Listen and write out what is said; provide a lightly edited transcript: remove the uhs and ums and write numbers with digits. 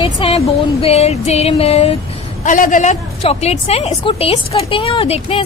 हैं Bournville, dairy milk, अलग अलग चॉकलेट्स हैं। इसको टेस्ट करते हैं और देखते हैं।